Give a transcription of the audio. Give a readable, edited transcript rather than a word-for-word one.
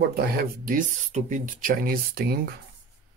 I have this stupid Chinese thing.